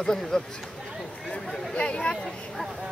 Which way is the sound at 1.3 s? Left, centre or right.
Left.